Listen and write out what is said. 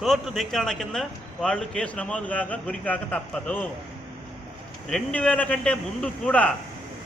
Court ధిక్కరణ కింద వాళ్ళు case నమోదు కాక గురి కాక తప్పదు. 2000 కంటే ముందు కూడా.